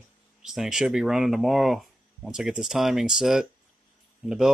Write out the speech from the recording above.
This thing should be running tomorrow once I get this timing set and the belt.